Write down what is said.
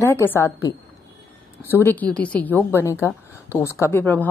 के साथ भी सूर्य की युति से योग बनेगा तो उसका भी प्रभाव।